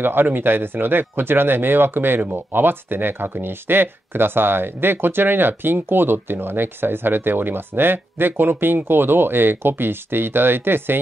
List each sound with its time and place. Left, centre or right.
0.0 s speech: right